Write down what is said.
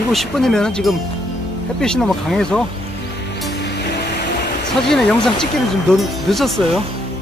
7시 10분이면 지금 햇빛이 너무 강해서 사진이나 영상 찍기는 좀 늦었어요.